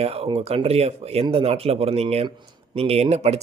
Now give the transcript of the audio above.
உங்கள் country of எந்த நாட்டில் பிறந்தீங்க, நீங்கள் என்ன படிச்சு.